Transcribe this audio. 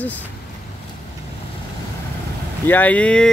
E aí